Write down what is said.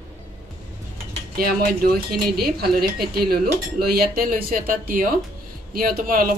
এয়া মই দৈখিনি দি ভালদৰে ফেটি ল'লোঁ। লৈ ইয়াতে লৈছোঁ এটা তিয়ঁহ। তিয়ঁহটো মই অলপ।